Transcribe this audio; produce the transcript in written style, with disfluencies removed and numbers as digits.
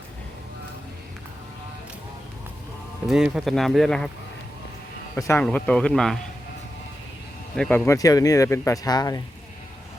ตอนนี้พัฒนาไปเยอะแล้วครับ ก็สร้างหลวงพ่อโตขึ้นมา ในก่อนผมมาเที่ยวตรงนี้จะเป็นป่าช้าเลย